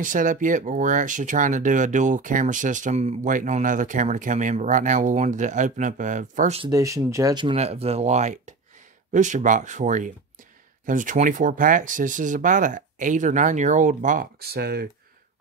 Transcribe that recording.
Set up yet, but we're actually trying to do a dual camera system, waiting on another camera to come in. But right now we wanted to open up a first edition Judgment of the Light booster box for you. Comes with 24 packs. This is about a 8 or 9 year old box, so